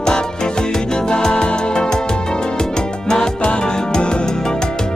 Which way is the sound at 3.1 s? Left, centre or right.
Centre.